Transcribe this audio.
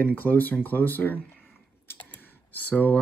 Getting closer and closer. So